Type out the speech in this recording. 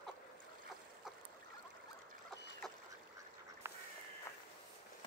(no speech)